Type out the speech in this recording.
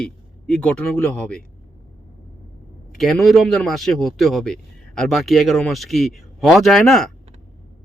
এই ঘটনাগুলো হবে? কেনই রমজান মাসে হতে হবে? আর বাকি 11 মাস কি হওয়া যায় না?